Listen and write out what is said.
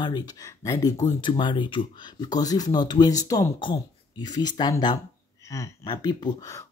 Marriage na dey go into marriage o, because if not, when storm come, you fit stand down. My people.